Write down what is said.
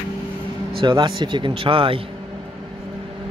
So that's if you can try.